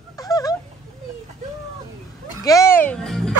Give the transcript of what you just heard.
Game!